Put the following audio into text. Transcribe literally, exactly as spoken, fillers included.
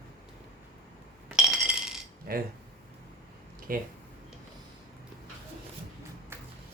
เออ โอเค